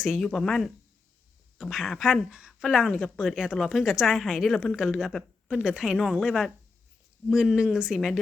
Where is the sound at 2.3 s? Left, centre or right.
Centre.